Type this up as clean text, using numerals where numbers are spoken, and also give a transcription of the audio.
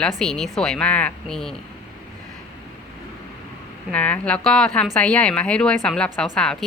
แล้วสีนี้สวยมากนี่ นะ แล้วก็ทำไซส์ใหญ่มาให้ด้วยสำหรับสาวๆที่